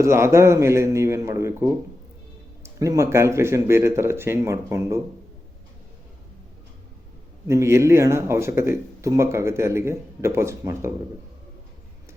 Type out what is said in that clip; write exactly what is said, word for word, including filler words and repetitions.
ಅದರ ಆಧಾರದ ಮೇಲೆ ನೀವೇನು ಮಾಡಬೇಕು, ನಿಮ್ಮ ಕ್ಯಾಲ್ಕುಲೇಷನ್ ಬೇರೆ ಥರ ಚೇಂಜ್ ಮಾಡಿಕೊಂಡು ನಿಮಗೆ ಎಲ್ಲಿ ಹಣ ಅವಶ್ಯಕತೆ ತುಂಬಕ್ಕಾಗುತ್ತೆ ಅಲ್ಲಿಗೆ ಡೆಪಾಸಿಟ್ ಮಾಡ್ತಾ ಬರಬೇಕು.